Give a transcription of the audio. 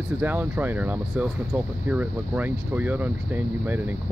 This is Alan Trainer, and I'm a sales consultant here at LaGrange Toyota. I understand you made an inquiry.